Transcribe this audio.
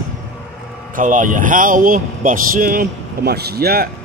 Kala Yahweh, Bashem, Hamashiach.